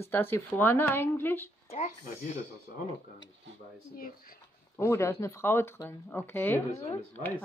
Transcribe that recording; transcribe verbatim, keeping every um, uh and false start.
Ist das hier vorne eigentlich? Das. Na, hier, das hast du auch noch gar nicht, die weiße da. Oh, da ist eine Frau drin. Okay. Hier, das ist alles weiß.